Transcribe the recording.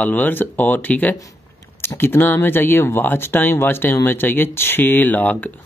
Followers. और ठीक है, कितना हमें चाहिए watch time? Watch time हमें चाहिए 6 लाख।